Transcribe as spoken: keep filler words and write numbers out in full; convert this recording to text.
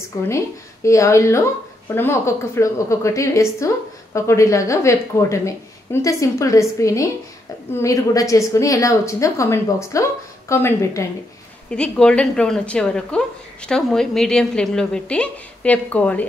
వేసుకొని ఈ ఆయిల్లో మనము ఒక్కొక్క ఫ్లో ఒక్కొక్కటి వేస్తూ పకోడీలాగా వేపుకోవటమే. ఇంత సింపుల్ రెసిపీని మీరు కూడా చేసుకుని ఎలా వచ్చిందో కామెంట్ బాక్స్లో కామెంట్ పెట్టండి. ఇది గోల్డెన్ బ్రౌన్ వచ్చే వరకు స్టవ్ మీడియం ఫ్లేమ్లో పెట్టి వేపుకోవాలి.